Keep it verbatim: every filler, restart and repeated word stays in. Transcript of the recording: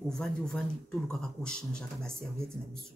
Ovandi, ovandi, tolukaka kochangeaka baserviette na biso.